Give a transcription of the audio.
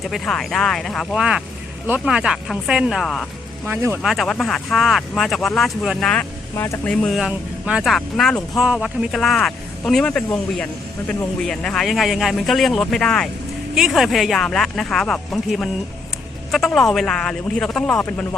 จะไปถ่ายได้นะคะ เพราะว่ารถมาจากทางเส้น มาจากวัดมหาธาตุมาจากวัดราชบูรณะ มาจากในเมือง มาจากหน้าหลวงพ่อวัดธรรมิกราช ตรงนี้มันเป็นวงเวียนมันเป็นวงเวียนนะคะ ยังไงยังไงมันก็เลี่ยงรถไม่ได้กี้เคยพยายามแล้วนะคะ แบบบางทีมัน ก็ต้องรอเวลาหรือบางทีเราก็ต้องรอเป็นวันๆ